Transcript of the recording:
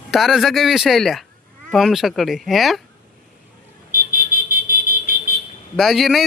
તારે સગવી છે લ્યા ભમ સકડી હે દાજી નહીં.